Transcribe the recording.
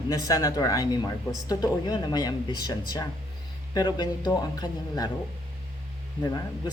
Na Senator Imee Marcos. Totoo yun na may ambition siya. Pero ganito ang kanyang laro. Di ba?